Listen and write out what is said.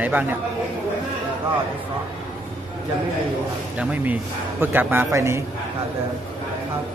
นบ้างเนี่ย ก็จะซ้อม ยังไม่มีครับ ยังไม่มีเพิ่งกลับมาไฟต์นี้ ครับแต่ ครับ